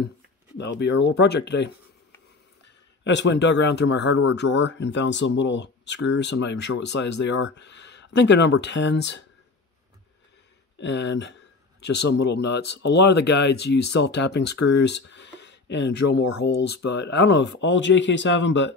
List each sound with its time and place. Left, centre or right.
0.6 s speech: left
10.8 s a sound: left
12.1 s speech: left
13.7 s speech: left
14.0 s speech: left